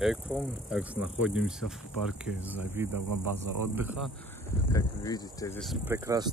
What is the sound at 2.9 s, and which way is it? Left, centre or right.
Speech, right.